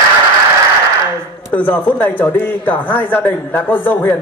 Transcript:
Từ giờ phút này trở đi, cả hai gia đình đã có dâu hiền.